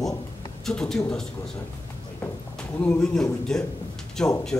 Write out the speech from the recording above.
ちょっと手を出してください。この上に置いて、じゃあ。